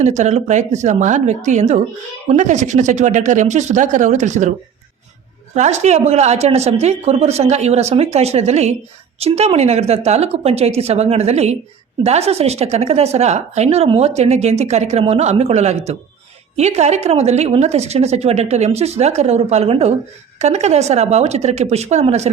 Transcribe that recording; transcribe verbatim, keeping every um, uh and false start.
ತರಲು ಪ್ರಯತ್ನಿಸಿದ ಮಹಾನ್ ವ್ಯಕ್ತಿ ಎಂದು ಉನ್ನತ ಶಿಕ್ಷಣ ಸಚಿವ doctor M C Sudhakar ಅವರು ತಿಳಿಸಿದರು. ರಾಷ್ಟ್ರೀಯ ಹಬ್ಬಗಳ ಆಚರಣಾ ಸಮಿತಿ, ಕುರುಬರ ಸಂಘ ಇವರ ಸಂಯುಕ್ತಾಶ್ರಯದಲ್ಲಿ ಚಿಂತಾಮಣಿ ನಗರದ ತಾಲೂಕು ಪಂಚಾಯಿತಿ ಸಭಾಂಗಣದಲ್ಲಿ ದಾಸಶ್ರೇಷ್ಠ ಕನಕದಾಸರ ಐನೂರ ಮೂವತ್ತೆರಡನೇ ಜಯಂತಿ ಕಾರ್ಯಕ್ರಮವನ್ನು ಹಮ್ಮಿಕೊಳ್ಳಲಾಗಿತ್ತು. ಈ ಕಾರ್ಯಕ್ರಮದಲ್ಲಿ ಉನ್ನತ ಶಿಕ್ಷಣ ಸಚಿವ doctor M C Sudhakar ಅವರು ಪಾಲ್ಗೊಂಡು ಕನಕದಾಸರ ಭಾವಚಿತ್ರಕ್ಕೆ ಪುಷ್ಪನಮನ.